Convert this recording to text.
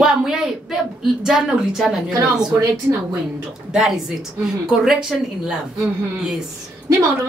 Wamwĩa, "Babe, jana ulichana nywele vizuri." Kana wamũcorrect na wendo. That is it. Correction in love. Yes. Nĩ maũndũ